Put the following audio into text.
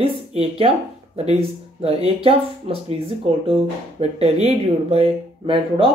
Is A cap, that is the A cap must be is equal to vector A divided by magnitude of.